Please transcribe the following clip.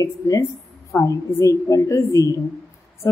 X plus 5 is equal to 0. So